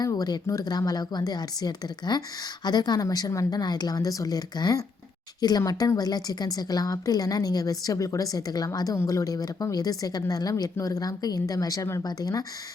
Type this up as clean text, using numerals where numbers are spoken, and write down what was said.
ஒரு 800 கிராம் அளவுக்கு வந்து அரிசி எடுத்திருக்கேன். அதற்கான மெஷர்மெண்ட் தான் நான் இதில் வந்து சொல்லியிருக்கேன். இதில் மட்டன் பதிலாக சிக்கன் சேர்க்கலாம். அப்படி இல்லைன்னா நீங்கள் வெஜிடபிள் கூட சேர்த்துக்கலாம். அது உங்களுடைய விருப்பம். எது சேர்க்கறதாலும் 800 கிராமுக்கு இந்த மெஷர்மெண்ட் பார்த்தீங்கன்னா.